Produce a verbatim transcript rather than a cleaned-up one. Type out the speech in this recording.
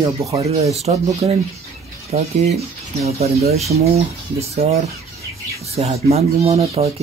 یا بخاری را استارت بکنین تا که پرنده های شما بسیار صحتمند بمانه تا که.